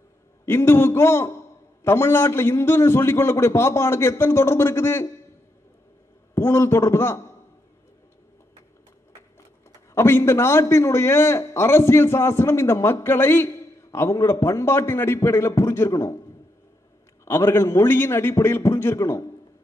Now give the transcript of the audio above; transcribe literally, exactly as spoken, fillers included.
இந்துவுக்கும் தமிழ்நாட்டில் இந்துன்னு சொல்லிக் கொள்ளக்கூடிய பாப்பானுக்கு எத்தனை தொடர்பு இருக்குது? பூணூல் தொடர்பு தான். அப்ப இந்த நாட்டினுடைய அரசியல் சாசனம் இந்த மக்களை அவங்களோட பண்பாட்டின் அடிப்படையில் புரிஞ்சிருக்கணும், அவர்கள் மொழியின் அடிப்படையில் புரிஞ்சிருக்கணும்.